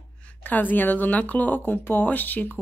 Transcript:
Casinha da Dona Clô, com poste, com